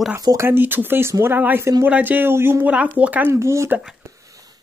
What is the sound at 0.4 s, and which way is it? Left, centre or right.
Speech, right.